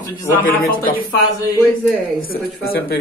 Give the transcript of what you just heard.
Tu desarmar a falta de fase aí. Pois é, isso que eu tô te falando.